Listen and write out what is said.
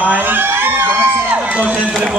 Maraming salamat po, syempre po.